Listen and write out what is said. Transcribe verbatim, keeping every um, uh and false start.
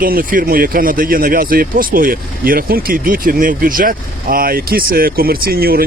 Фірму, яка надає, нав'язує послуги, і рахунки йдуть не в бюджет, а якісь е, комерційні організації.